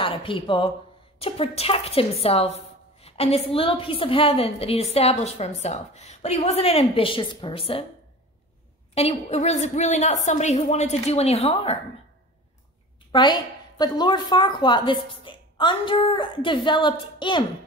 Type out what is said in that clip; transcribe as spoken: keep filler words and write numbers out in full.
Out of people to protect himself and this little piece of heaven that he'd established for himself. But he wasn't an ambitious person. And he was really not somebody who wanted to do any harm, right? But Lord Farquaad, this underdeveloped imp,